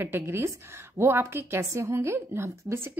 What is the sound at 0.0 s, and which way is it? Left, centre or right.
A woman's voice, right.